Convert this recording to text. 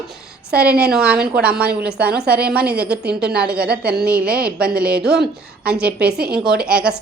సరే నేను ఆమెను కూడా అమ్మని పిలుస్తాను. సరే అమ్మా నీ దగ్గర తింటున్నాడు కదా తిన్నీలే ఇబ్బంది లేదు అని చెప్పేసి ఇంకోటి.